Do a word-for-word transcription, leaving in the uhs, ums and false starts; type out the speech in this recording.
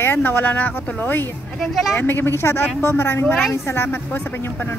Ayan, nawala na ako tuloy. Ayan, mega mega shout out po. Maraming maraming salamat po sa inyong panonood.